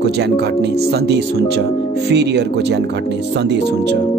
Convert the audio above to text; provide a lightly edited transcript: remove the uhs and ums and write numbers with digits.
ज्यान घट्ने सन्देश हुन्छ, फेरि अर्को ज्यान घट्ने सन्देश हुन्छ।